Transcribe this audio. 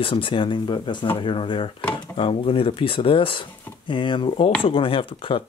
Some sanding, but that's not a here nor there. We're going to need a piece of this, and we're also going to have to cut